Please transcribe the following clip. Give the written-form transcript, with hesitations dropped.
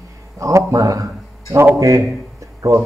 Off mà nó ok rồi.